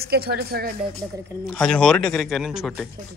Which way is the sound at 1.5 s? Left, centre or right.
Centre.